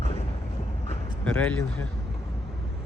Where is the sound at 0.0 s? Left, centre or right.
Left.